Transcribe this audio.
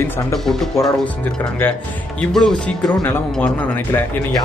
சண்டை போட்டு போராடவும் செஞ்சிருக்கிறாங்க. இவ்வளவு சீக்கிரம் நிலைமை மாறும்னு நான் நினைக்கல. என்னை.